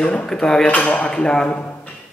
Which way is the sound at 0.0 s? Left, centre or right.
Left.